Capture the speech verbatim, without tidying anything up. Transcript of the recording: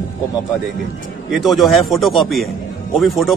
को मौका देंगे। ये तो जो है फोटो कॉपी है, वो भी फोटो।